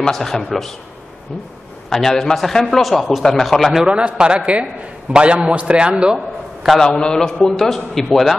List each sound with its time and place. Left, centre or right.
0.1 s a man's voice: centre
1.9 s a man's voice: centre
3.8 s a man's voice: right
6.1 s a sound: centre
6.8 s a man's voice: centre